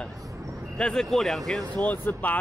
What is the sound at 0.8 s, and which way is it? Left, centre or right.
Speech, centre.